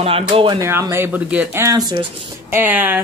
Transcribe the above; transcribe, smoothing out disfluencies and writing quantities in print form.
When I go in there, I'm able to get answers. And